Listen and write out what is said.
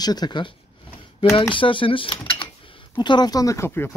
Takar. Veya isterseniz bu taraftan da kapı yapar.